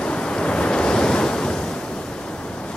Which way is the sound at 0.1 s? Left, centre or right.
Left.